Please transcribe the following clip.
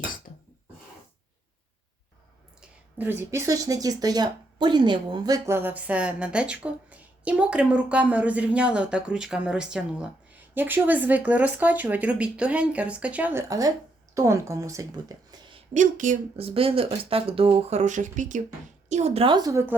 Тісто. Друзі, пісочне тісто я по-лінивому виклала все на дечко і мокрими руками розрівняла, отак ручками розтягнула. Якщо ви звикли розкачувати, робіть тугеньке, розкачали, але тонко мусить бути. Білки збили ось так до хороших піків і одразу викладали.